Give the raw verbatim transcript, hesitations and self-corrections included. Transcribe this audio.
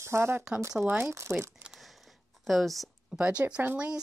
Product come to life with those budget-friendly.